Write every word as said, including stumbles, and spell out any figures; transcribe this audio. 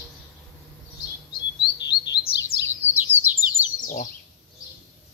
Ó.